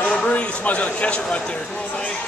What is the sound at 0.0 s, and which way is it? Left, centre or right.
A man's voice, left.